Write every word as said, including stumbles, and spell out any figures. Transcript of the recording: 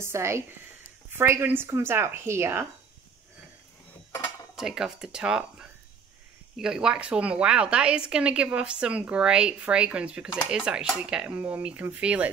Say, fragrance comes out here. Take off the top. You got your wax warmer. Wow, that is gonna give off some great fragrance because it is actually getting warm. You can feel it.